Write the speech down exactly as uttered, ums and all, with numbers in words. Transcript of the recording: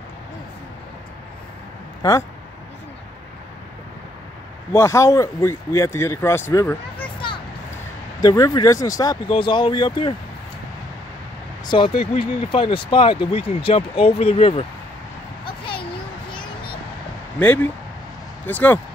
Huh? We cannot. Well, how are we, we have to get across the river. River stops. The river doesn't stop. It goes all the way up there. So I think we need to find a spot that we can jump over the river. Okay, you hear me? Maybe. Let's go.